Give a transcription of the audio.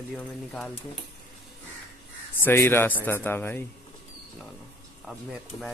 गलियों में निकाल के। सही रास्ता था भाई। अब मैं।